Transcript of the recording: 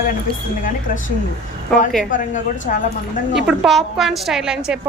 అనిపిస్తుంది కానీ crushing quality పరంగా కూడా చాలా మందంగా. ఇప్పుడు పాప్కార్న్ స్టైల్ అని చెప్పి.